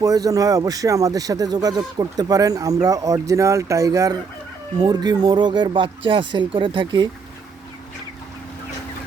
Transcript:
প্রয়োজন হয় অবশ্যই আমাদের সাথে যোগাযোগ করতে পারেন। আমরা অরিজিনাল টাইগার মুরগি মোরগের বাচ্চা সেল করে থাকি।